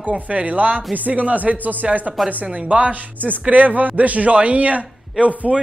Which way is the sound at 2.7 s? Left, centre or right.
Right.